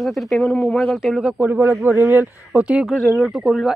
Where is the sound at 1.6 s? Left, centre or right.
Right.